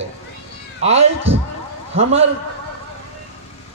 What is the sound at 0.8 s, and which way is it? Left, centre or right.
Speech, centre.